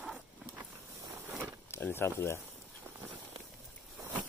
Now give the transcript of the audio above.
Ini satu ya.